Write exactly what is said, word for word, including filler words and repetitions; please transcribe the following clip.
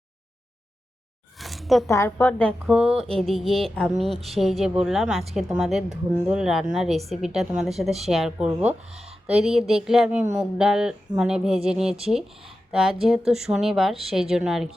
তো তারপর দেখো এদিকে আমি সেই যে বললাম আজকে তোমাদের ধুন্দুল রান্নার রেসিপিটা তোমাদের সাথে শেয়ার করব। তো এদিকে দেখলে আমি মুগ ডাল মানে ভেজে নিয়েছি, তা যেহেতু শনিবার সেই জন্য আর কি।